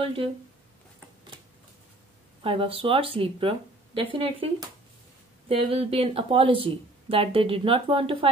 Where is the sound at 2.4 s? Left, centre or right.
Right.